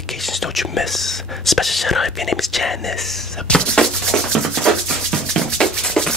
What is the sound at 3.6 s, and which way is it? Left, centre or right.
Rub, right.